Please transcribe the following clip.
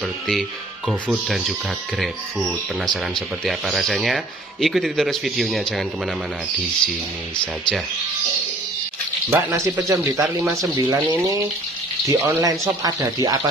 Seperti GoFood dan juga GrabFood. Penasaran seperti apa rasanya? Ikuti terus videonya, jangan kemana-mana, di sini saja. Mbak, nasi pecel Blitar 59 ini di online shop ada di apa